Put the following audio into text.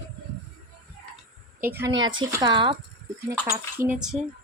এখানে আছে কাপ, এখানে কাপ কিনেছে।